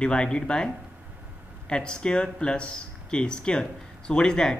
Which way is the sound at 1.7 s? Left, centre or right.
Centre.